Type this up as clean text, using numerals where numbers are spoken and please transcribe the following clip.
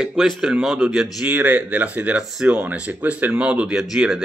Se questo è il modo di agire della federazione, se questo è il modo di agire